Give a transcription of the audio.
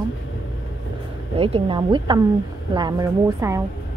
Để chừng nào quyết tâm làm rồi mua sau.